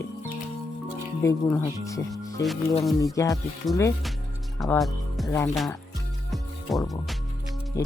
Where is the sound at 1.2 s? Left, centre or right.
Centre.